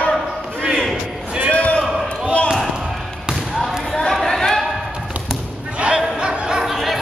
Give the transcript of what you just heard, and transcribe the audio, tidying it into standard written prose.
3, 2, 1.